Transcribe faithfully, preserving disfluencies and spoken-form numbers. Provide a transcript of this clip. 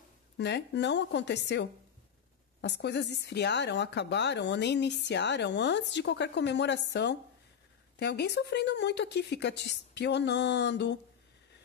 né? Não aconteceu. As coisas esfriaram, acabaram ou nem iniciaram antes de qualquer comemoração. Tem alguém sofrendo muito aqui, fica te espionando.